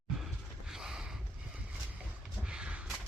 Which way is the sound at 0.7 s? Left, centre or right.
Centre.